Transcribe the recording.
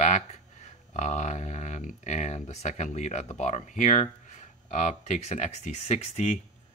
Back, and the second lead at the bottom here. Takes an XT60.